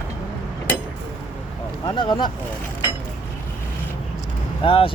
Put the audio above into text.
Oh, ana kana. Oh. Ah.